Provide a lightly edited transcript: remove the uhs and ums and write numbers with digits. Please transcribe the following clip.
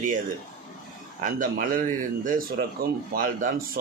அந்த மலரிலிருந்து சுரக்கும் பால்தான்.